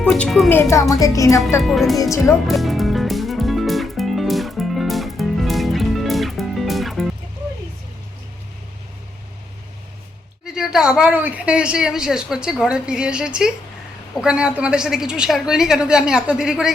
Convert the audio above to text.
পুচকু মেয়েটা আমাকে ক্লিন আপটা করে দিয়েছিল। ভিডিওটা আবার ওইখানে এসেই আমি শেষ করছি, ঘরে ফিরে এসেছি। ওখানে আর তোমাদের সাথে কিছু শেয়ার করিনি, কেন কি আমি এত দেরি করে।